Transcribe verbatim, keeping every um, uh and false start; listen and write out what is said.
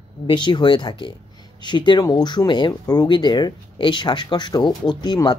বেশি হয়ে থাকে। শীতের মৌসুমে রোগীদের এই শ্বাসকষ্ট অতি।